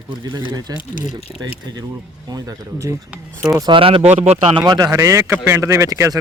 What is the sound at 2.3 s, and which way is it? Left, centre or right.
Speech, right.